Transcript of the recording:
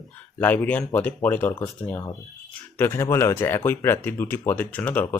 Librarian পদে পরে দরখাস্ত নেওয়া হবে। তো এখানে বলা হয়েছে একই প্রার্থী দুটি পদের জন্য দরখাস্ত।